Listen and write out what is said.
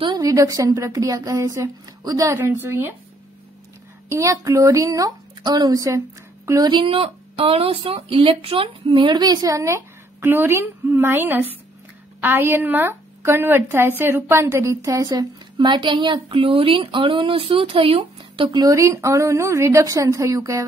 તો રિડક્શન પ્રક્રિયા કહે છે. ઉદાહરણ જોઈએ. અહીંયા ક્લોરીનનો અણુ છે. ક્લોરીનનો અણુ શું ઇલેક્ટ્રોન મેળવે છે અને ક્લોરીન માઇનસ આયનમાં કન્વર્ટ થાય છે, રૂપાંતરિત થાય છે. માટે અહીંયા ક્લોરીન અણુનું શું થયું? તો ક્લોરીન અણુનું રિડક્શન થયું કહેવાય.